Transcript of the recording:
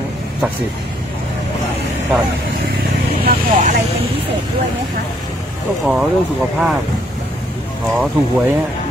ศักดิ์สิทธิ์ ครับ มาขออะไรเป็นพิเศษด้วยไหมคะ ก็ขอเรื่องสุขภาพ ขอถูกหวยฮะ